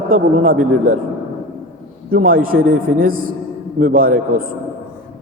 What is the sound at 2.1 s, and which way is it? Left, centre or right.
A man's voice, right.